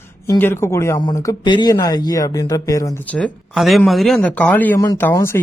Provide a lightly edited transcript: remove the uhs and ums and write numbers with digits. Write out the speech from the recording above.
இங்க இருக்கக்கூடிய அம்மனுக்கு பெரிய நாயகி அப்படின்ற பேர் வந்துச்சு. அதே மாதிரி அந்த காளியம்மன் தவம்.